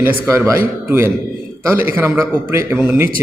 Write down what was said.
N square by 2n। তাহলে এখানে আমরা উপরে এবং নিচে।